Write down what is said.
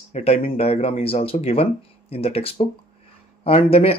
A timing diagram is also given in the textbook, and they may